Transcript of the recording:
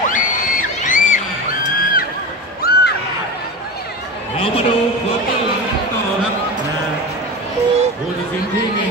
เรามาดู quarter หลังต่อครับ ผู้ตัดสินที่